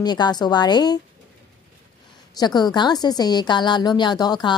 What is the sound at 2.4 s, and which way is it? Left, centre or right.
A woman's voice, left.